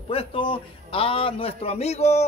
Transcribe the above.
Supuesto a nuestro amigo.